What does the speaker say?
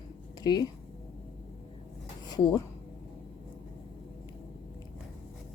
3, 4.